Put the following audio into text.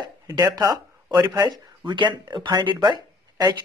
Depth of orifice, we can find it by H.